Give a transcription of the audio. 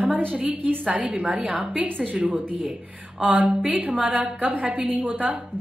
हमारे शरीर की सारी बीमारियां पेट से शुरू होती है और पेट हमारा कब हैप्पी नहीं होता?